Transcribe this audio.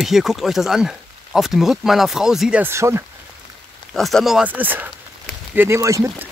Hier, guckt euch das an. Auf dem Rücken meiner Frau sieht es schon, dass da noch was ist. Wir nehmen euch mit.